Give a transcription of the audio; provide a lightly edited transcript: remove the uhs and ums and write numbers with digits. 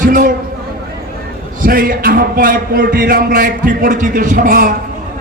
ছিল, সেই আহ্বায়ক কমিটির আমরা একটি পরিচিত সভা।